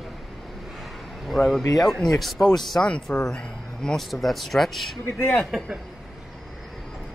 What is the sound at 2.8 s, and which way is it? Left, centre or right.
Speech, left.